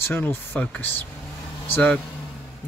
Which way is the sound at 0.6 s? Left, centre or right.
Left.